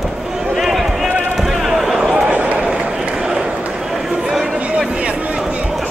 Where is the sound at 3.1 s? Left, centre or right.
Centre.